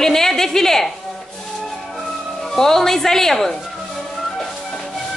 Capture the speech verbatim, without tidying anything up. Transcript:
Мулине дефиле. Полный за левую.